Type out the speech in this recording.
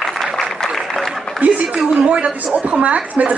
Hier ziet u hoe mooi dat is opgemaakt met de